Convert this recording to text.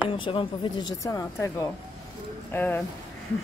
I muszę Wam powiedzieć, że cena tego